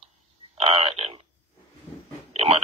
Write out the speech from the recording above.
All right then. Your mother.